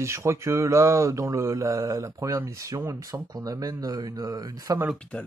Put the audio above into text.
Et je crois que là, dans la première mission, il me semble qu'on amène une femme à l'hôpital.